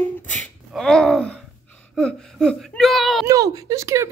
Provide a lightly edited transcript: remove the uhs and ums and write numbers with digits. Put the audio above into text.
Oh. No! No! This can't